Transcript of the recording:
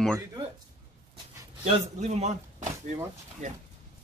More. You do it? Yo, leave them on. Leave them on? Yeah.